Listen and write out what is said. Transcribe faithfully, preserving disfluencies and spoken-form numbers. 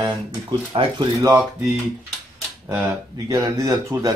And you could actually lock the, uh, you get a little tool that